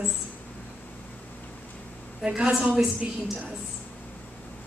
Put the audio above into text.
That God's always speaking to us.